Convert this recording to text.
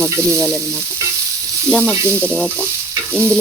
మగ్గనివ్వాలన్నమాట. ఇలా మగ్గిన తర్వాత ఇందులో.